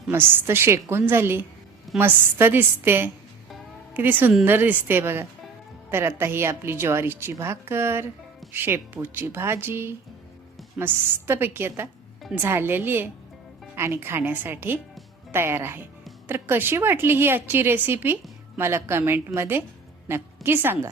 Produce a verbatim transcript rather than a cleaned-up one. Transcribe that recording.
मस्त शेकून झाली, मस्त दिसते, किती सुंदर दिसते बघा. तर आता ही आपली ज्वारीची भाकर, शेपूची भाजी मस्तपैकी आता झालेली आहे आणि खाण्यासाठी तयार आहे. तर कशी वाटली ही आजची रेसिपी मला कमेंटमध्ये नक्की सांगा.